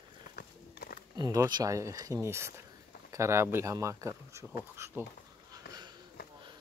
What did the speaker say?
Долчохь хин йист. Корабль хӀума, короче, хӀокхуш ду.